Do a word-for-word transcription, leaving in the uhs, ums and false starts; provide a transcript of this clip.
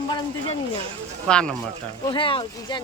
আমি তো জানি না। কার নাম্বারটা? ও হ্যাঁ, জানি।